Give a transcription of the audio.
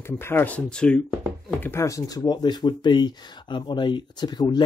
In comparison to what this would be on a typical